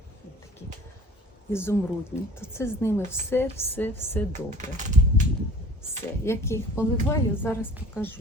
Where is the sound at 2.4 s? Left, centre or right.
Centre.